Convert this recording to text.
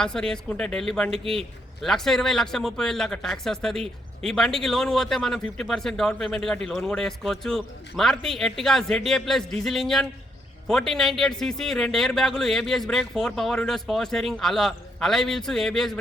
Transfer చేసుకుంటే ఢిల్లీ బండికి 1,20,000, 1,30,000 దాకా ట్యాక్స్ వస్తుంది. ఈ బండికి లోన్ పోతే మనం 50% డౌన్ పేమెంట్ కట్టి లోన్ కూడా వేసుకోవచ్చు. Maruti Ertiga ZA plus diesel engine, 1498 CC, రెండు ఎయిర్ బ్యాగులు, ABS brake, four power windows, power steering, alloy wheels, ABS.